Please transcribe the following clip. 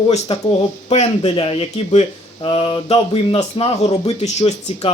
Якогось такого пенделя, який би дав би їм наснагу робити щось цікаве.